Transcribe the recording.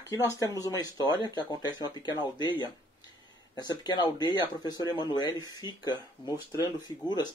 Aqui nós temos uma história que acontece em uma pequena aldeia. Nessa pequena aldeia, a professora Emanuele fica mostrando figuras.